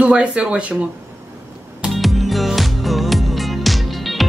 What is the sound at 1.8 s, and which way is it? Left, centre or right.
Music, centre.